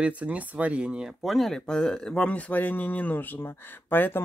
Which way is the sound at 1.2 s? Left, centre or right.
Centre.